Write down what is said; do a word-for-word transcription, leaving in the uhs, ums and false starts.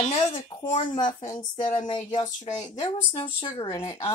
I know the corn muffins that I made yesterday, there was no sugar in it.